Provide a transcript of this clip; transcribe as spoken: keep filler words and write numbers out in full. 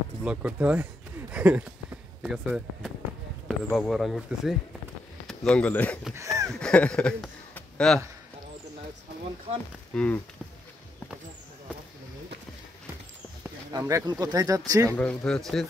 Blog করতে হয়, ঠিক আছে। বাবু আর আমি উঠতেছি জঙ্গলে। হ্যাঁ হুম আমরা এখন কোথায় যাচ্ছি? আমরা কোথায় যাচ্ছি?